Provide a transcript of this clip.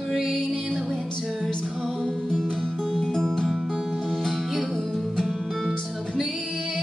Green in the winter's cold. You took me.